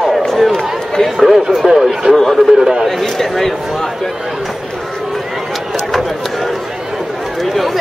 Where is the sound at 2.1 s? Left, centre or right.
Centre.